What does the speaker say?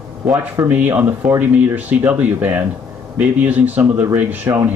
Watch for me on the 40-meter CW band, maybe using some of the rigs shown here.